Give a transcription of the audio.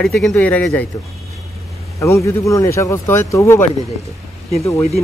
বাড়িতে কিন্তু এর আগে যাইতো, এবং যদি কোনো নেশাগ্রস্ত হয় তবুও বাড়িতে যাইতো, কিন্তু ওই দিন।